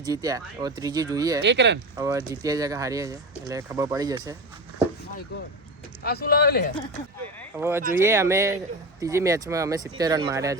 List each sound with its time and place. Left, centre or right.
0.0 s speech: centre
1.4 s speech: right
2.0 s speech: centre
6.0 s speech: left
7.5 s speech: centre